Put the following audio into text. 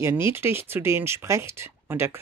Ihr niedlich zu denen sprecht und der